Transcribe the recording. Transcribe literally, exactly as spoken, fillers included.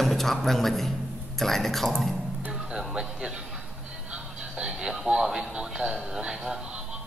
បញ្ចប់ដឹងមិនទេកន្លែងដែលខុសនេះ ធ្វើមិនទៀតវាហួរវាហួរទៅរឿងហ្នឹង។